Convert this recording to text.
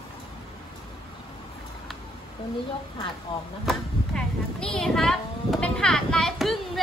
ตัวนี้ยกถาดออกนะคะ ใช่ครับ นี่ครับ เป็นถาดลายผึ้งด้วย